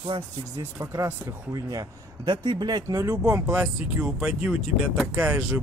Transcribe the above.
Пластик, здесь покраска хуйня. Да ты, блядь, на любом пластике упади, у тебя такая же.